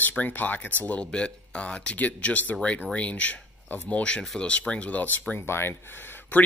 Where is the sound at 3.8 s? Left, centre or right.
Left.